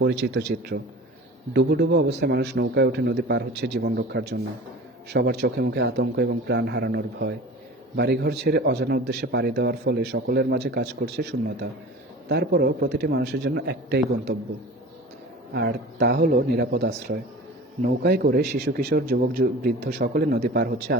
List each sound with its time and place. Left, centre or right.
0.0 s a man's voice: right
15.5 s a man's voice: right